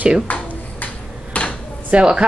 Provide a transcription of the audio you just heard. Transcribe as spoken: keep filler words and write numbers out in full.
Two. So a